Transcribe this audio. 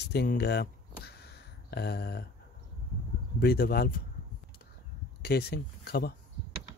Breather valve casing cover.